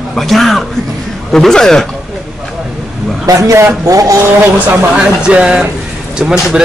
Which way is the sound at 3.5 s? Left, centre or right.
Right.